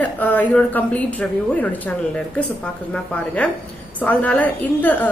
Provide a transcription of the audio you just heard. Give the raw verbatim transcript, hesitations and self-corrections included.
இதோட கம்ப்ளீட் ரிவ்யூவும் என்னோட சேனல்ல இருக்கு. ஸோ பாக்குறதுனா பாருங்க. ஸோ அதனால இந்த.